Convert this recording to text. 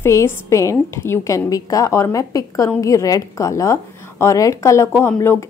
Face paint Ucanbe का, और मैं पिक करूंगी रेड कलर। और रेड कलर को हम लोग